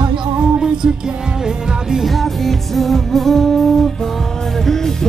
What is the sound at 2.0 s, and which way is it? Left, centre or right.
Music, centre.